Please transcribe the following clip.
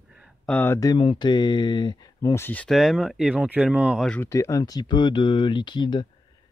à démonter mon système, éventuellement à rajouter un petit peu de liquide.